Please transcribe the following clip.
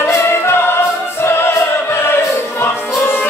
Die ganze Welt macht so.